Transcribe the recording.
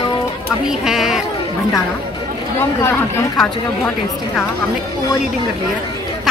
तो अभी है भंडारा, वो हम खा चुके हैं, बहुत टेस्टी था, हमने ओवर ईटिंग कर ली है।